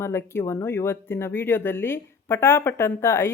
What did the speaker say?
ಲಕ್ಕಿವನ್ನು ಇವತ್ತಿನ ವಿಡಿಯೋದಲ್ಲಿ ಪಟಾಪಟ್ ಅಂತ.